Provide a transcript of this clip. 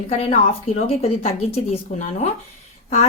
ఇంకా నేను హాఫ్ కిలోకి కొద్దిగా తగ్గించి తీసుకున్నాను.